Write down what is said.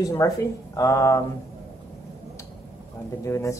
Susan Murphy. I've been doing this